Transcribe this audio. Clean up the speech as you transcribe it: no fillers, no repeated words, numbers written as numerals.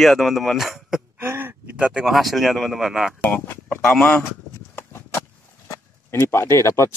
Ya teman-teman. Kita tengok hasilnya teman-teman. Nah, pertama ini Pak D dapat.